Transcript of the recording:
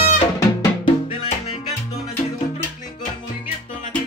De la isla Encanto, nacido en Brooklyn con el movimiento latino.